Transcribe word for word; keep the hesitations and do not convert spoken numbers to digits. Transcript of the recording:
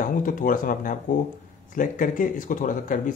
चाहूँ तो थोड़ा सा मैं अपने आप को सिलेक्ट करके इसको थोड़ा सा कर भी।